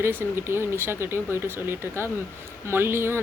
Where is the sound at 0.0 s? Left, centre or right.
Right.